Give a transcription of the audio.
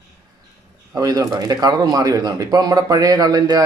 അപ്പോൾ ഇതുണ്ടോ, അതിന്റെ കളറ് മാറി വരുന്നുണ്ട്. ഇപ്പോൾ നമ്മുടെ പഴയ കള്ളിന്റെ.